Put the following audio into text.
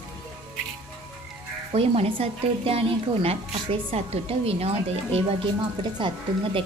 ඔය මොන සත්ව උද්‍යානයක වුණත් අපේ සතුට විනෝදය, ඒ වගේම අපිට සත්තුන්ව.